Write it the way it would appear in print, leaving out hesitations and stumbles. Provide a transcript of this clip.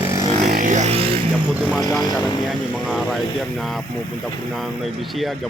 Nueva Ecija. Diyan po dumadaan karamihan yung mga rider na pumupunta po ng Nueva Ecija.